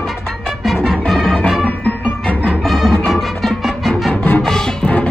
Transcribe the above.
(no speech)